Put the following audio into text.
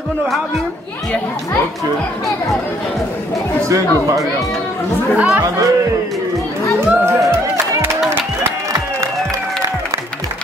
Going to have him? Yeah. Okay. You say go marry him.